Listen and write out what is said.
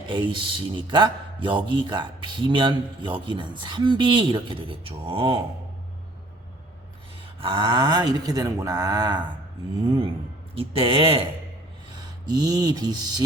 AC니까 여기가 B면 여기는 3B 이렇게 되겠죠. 아, 이렇게 되는구나. 이때 EDC.